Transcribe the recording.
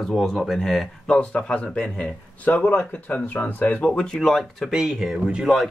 War's not been here. A lot of stuff hasn't been here. So what I could turn this around and say is, what would you like to be here? Would you like